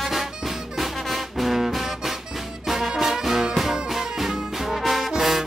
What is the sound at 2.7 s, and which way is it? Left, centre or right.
Music, centre.